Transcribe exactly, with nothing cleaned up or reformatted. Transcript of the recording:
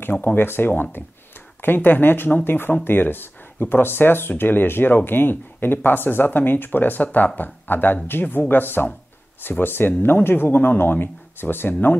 Quem eu conversei ontem. Porque a internet não tem fronteiras e o processo de eleger alguém, ele passa exatamente por essa etapa, a da divulgação. Se você não divulga o meu nome, se você não